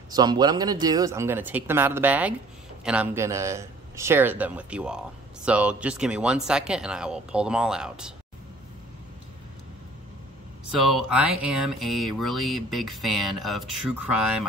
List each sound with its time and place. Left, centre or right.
0.1 s a man's voice: centre
10.7 s a man's voice: centre